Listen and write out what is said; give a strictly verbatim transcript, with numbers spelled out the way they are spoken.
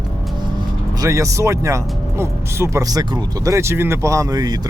Вже є сотня. Ну, супер, все круто. До речі, він непогано і